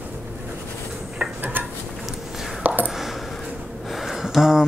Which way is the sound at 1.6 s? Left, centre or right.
Right.